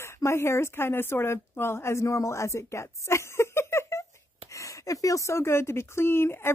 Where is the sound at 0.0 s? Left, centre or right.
Left.